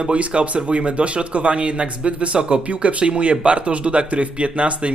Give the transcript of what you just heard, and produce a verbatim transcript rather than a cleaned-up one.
Boiska obserwujemy dośrodkowanie, jednak zbyt wysoko. Piłkę przejmuje Bartosz Duda, który w piętnastej